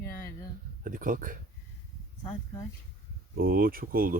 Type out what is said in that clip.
Günaydın. Hadi kalk. Saat kaç? Oo, çok oldu.